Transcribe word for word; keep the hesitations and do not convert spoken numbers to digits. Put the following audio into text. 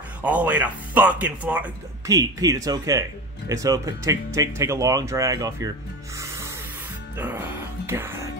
All the way to fucking Florida. Pete, Pete, it's okay. It's okay. Take, take, take a long drag off your. Oh, God.